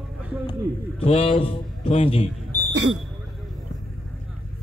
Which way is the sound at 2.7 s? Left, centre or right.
Right.